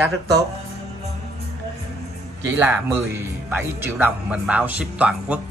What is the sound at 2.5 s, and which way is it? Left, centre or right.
Speech, centre.